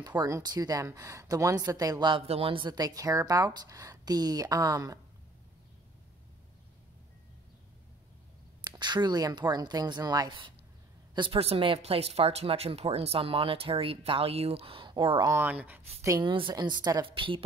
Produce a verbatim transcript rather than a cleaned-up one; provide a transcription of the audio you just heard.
Important to them, the ones that they love, the ones that they care about, the um, truly important things in life. This person may have placed far too much importance on monetary value or on things instead of people.